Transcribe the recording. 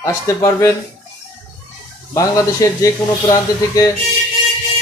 আসতে পারবেন বাংলাদেশের যে কোনো প্রান্ত থেকে।